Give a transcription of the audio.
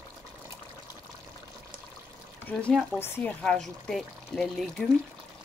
Je viens aussi rajouter les légumes.